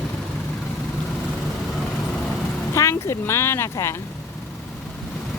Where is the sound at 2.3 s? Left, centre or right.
Left.